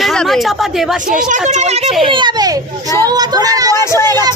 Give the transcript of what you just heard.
ধামাচাপা দেওয়ার চেষ্টা চলছে। ওনার বয়স হয়ে গেছে।